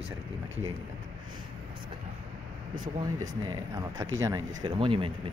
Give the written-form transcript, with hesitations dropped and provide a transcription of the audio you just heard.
されて今綺麗になってますから。でそこにですね、滝じゃないんですけど、モニュメントみたい。